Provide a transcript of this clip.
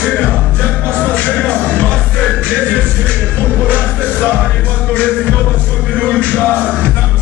Ziemia, jak masz marzenia, master, jedziesz się, po porażce, nie warto rezygnować, kontynuuj tak.